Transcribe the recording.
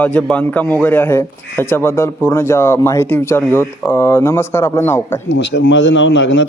जे बांधकाम वगैरे आहे त्याच्याबद्दल पूर्ण माहिती विचारून घेऊ. नमस्कार, आपलं नाव काय? नमस्कार, माझं नाव नागनाथ.